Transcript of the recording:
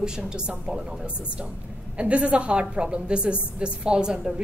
To some polynomial system. And this is a hard problem. This falls under